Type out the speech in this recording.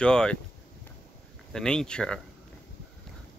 Enjoy the nature.